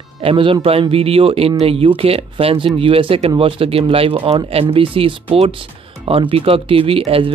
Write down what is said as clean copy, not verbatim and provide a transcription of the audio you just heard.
Amazon Prime Video in UK. Fans in USA can watch the game live on NBC Sports on Peacock TV as